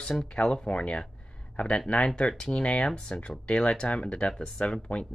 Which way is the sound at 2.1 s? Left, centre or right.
Left.